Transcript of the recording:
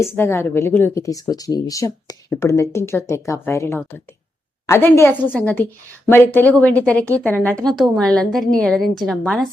జయసుధ గారు వెలుగులోకి తీసుకొచ్చిన ఈ విషయం ఇప్పుడు నెట్టింట్లో తెగ వైరల్ అవుతుంది. అదండి అసలు సంగతి. మరి తెలుగు వెండి తెరకి తన నటనతో మనలందరినీ అలరించిన మన